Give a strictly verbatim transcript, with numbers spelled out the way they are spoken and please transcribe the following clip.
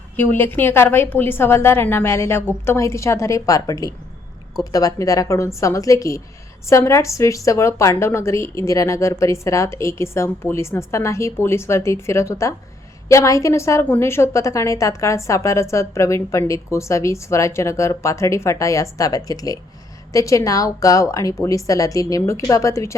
ही उल्लेखनीय कारवाई पोलीस हवालदार यांना मिळालेल्या गुप्त माहितीच्या आधारे पार पडली. गुप्त बातमीदाराकडून समजले की सम्राट स्वीट्सजवळ पांडवनगरी, इंदिरानगर परिसरात एक इसम पोलीस नसतानाही पोलीस वर्दीत फिरत होता. या माहितीनुसार गुन्हे शोध पथकाने तात्काळ सापळा रचत प्रवीण पंडित गोसावी, स्वराज्यनगर, पाथर्डी फाटा यास ताब्यात घेतले. त्याचे नाव, गाव आणि पोलीस दलातील नेमणुकीबाबत विचार.